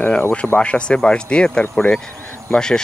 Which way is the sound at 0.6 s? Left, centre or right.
Left.